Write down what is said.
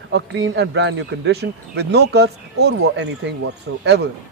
A clean and brand new condition with no cuts or anything whatsoever.